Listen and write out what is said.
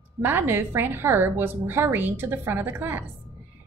My new friend Herb was hurrying to the front of the class.